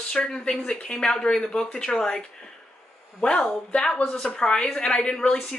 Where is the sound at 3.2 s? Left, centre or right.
Left.